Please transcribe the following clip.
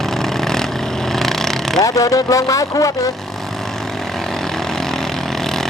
และเดี๋ยวเด็กลงไม้ควบอีก